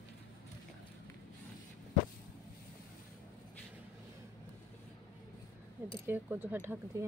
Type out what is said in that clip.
ये देखिए को जो है ढक दिए।